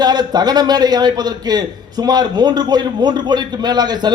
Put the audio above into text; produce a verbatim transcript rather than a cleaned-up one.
தகன மேடை அமைப்பதற்கு சுமார் மூன்று கோடி மூன்று கோடிக்கு மேலாக செலவு.